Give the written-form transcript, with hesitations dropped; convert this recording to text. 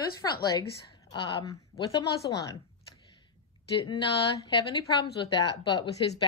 His front legs with a muzzle on. Didn't have any problems with that, but with his